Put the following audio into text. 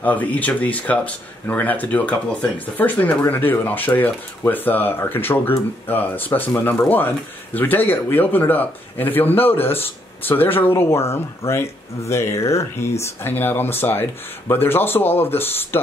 of each of these cups, and we're gonna have to do a couple of things. The first thing that we're gonna do, and I'll show you with our control group specimen number one, is we take it, we open it up, and if you'll notice, so there's our little worm right there. He's hanging out on the side, but there's also all of this stuff.